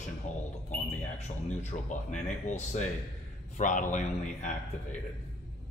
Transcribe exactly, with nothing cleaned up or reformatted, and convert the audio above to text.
And hold on the actual neutral button, and it will say throttle only activated.